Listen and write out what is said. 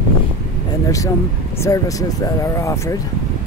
And there's some services that are offered.